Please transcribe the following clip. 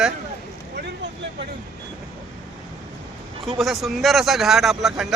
खूप असा सुंदर असा घाट आपला खंडा.